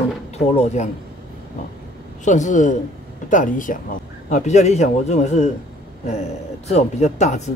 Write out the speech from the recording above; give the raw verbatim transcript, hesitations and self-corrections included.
脱落这样，啊，算是不大理想啊。啊，比较理想，我认为是，呃，这种比较大只。